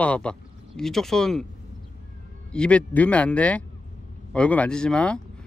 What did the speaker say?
봐봐. 이쪽 손 입에 넣으면 안 돼. 얼굴 만지지 마.